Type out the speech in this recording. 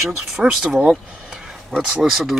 First of all, let's listen to